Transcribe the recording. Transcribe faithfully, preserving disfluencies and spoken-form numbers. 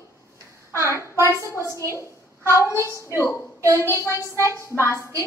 And what's the question? How much do twenty-five such baskets